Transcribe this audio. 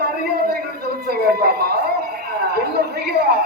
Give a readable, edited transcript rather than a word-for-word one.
மரியாதைகள் செலுத்த வேண்டாமா? என்ன செய்கிறார்?